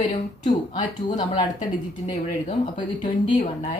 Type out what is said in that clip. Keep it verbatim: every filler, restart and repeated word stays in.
വരും? ടു. ആ ടു നമ്മൾ അടുത്ത ഡിജിറ്റിന്റെ ഇവിടെ എഴുതും. അപ്പൊ ഇത് ട്വന്റി വൺ ആയി.